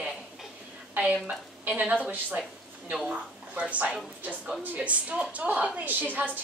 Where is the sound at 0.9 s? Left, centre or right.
Centre.